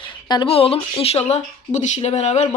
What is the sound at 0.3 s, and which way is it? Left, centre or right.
Speech, left.